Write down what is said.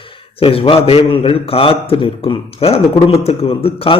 சிவா தெய்வங்கள் காத்து நிற்கும். அதாவது அந்த குடும்பத்துக்கு வந்து.